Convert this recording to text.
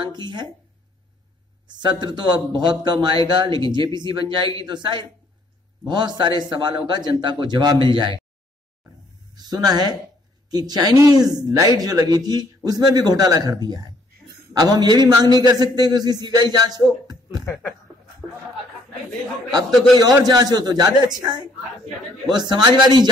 की है। सत्र तो अब बहुत कम आएगा, लेकिन जेपीसी बन जाएगी तो शायद बहुत सारे सवालों का जनता को जवाब मिल जाएगा। सुना है कि चाइनीज लाइट जो लगी थी उसमें भी घोटाला कर दिया है। अब हम ये भी मांग नहीं कर सकते कि उसकी सीबीआई जांच हो, अब तो कोई और जांच हो तो ज्यादा अच्छा है। वो समाजवादी।